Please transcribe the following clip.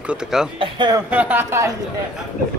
Good to go.